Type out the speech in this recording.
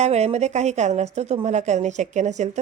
त्या वेळेमध्ये काही कारणास्तव तुम्हाला करणे शक्य नसेल तर.